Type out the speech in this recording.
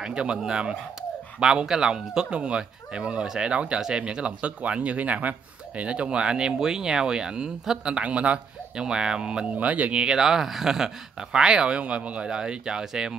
Tặng cho mình ba bốn cái lồng tức đó mọi người. Thì mọi người sẽ đón chờ xem những cái lồng tức của ảnh như thế nào ha. Thì nói chung là anh em quý nhau thì ảnh thích ảnh tặng mình thôi, nhưng mà mình mới vừa nghe cái đó là khoái rồi mọi người. Mọi người đợi chờ xem.